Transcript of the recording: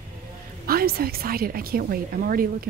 I'm so excited. I can't wait. I'm already looking.